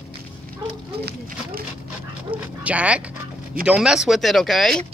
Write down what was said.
Jack, you don't mess with it, okay?